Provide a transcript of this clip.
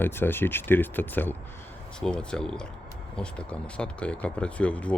Ще 400 cell. Слово cellular. Ось така насадка, яка працює в двох.